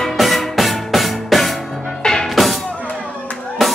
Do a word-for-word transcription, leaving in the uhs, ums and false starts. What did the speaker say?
(no speech)